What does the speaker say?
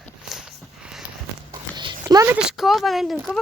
Mamy też koła walentynkową.